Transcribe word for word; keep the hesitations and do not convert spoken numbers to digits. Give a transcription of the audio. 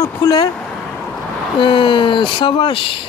Kule e, savaş.